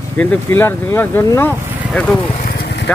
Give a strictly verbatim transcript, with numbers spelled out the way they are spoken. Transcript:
কিন্তু পিলার জন্য একটু।